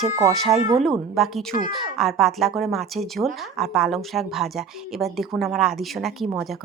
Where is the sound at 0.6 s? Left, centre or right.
Right.